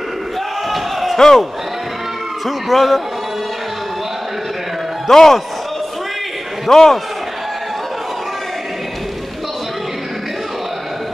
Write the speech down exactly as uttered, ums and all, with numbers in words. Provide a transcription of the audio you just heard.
Two. Two, brother. Dos. Dos.